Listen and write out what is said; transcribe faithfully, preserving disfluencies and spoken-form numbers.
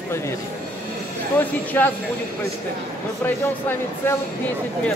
Поверить. Что сейчас будет происходить? Мы пройдем с вами целых десять метров.